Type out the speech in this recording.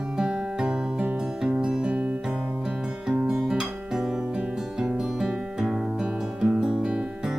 (no speech)